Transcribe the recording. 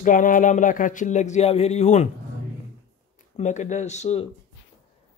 ምስጋና ለአምላካችን ለእግዚአብሔር ይሁን። መቅደስ።